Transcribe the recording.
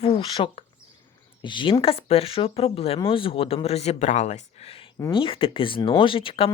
Вушок. Жінка з першою проблемою згодом розібралась. Нігтики з ножичками.